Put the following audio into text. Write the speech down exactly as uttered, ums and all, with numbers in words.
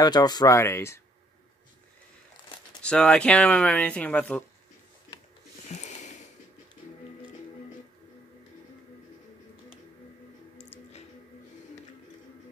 Avatar Fridays. So I can't remember anything about the.